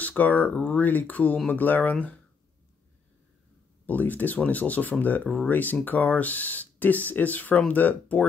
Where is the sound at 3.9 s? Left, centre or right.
Left.